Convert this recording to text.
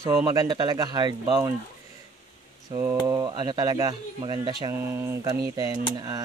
So maganda talaga hardbound. So ano talaga, maganda siyang gamitin.